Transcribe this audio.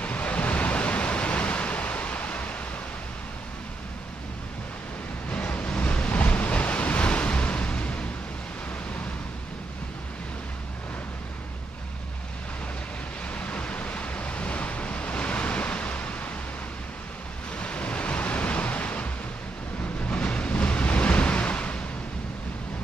(no speech)